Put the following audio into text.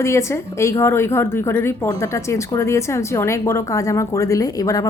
দিয়েছে, এই ঘর ওই ঘর দুই ঘরেরই পর্দাটা চেঞ্জ করে দিয়েছে। আমি বলছি অনেক বড় কাজ আমার করে দিলে, এবার আমার।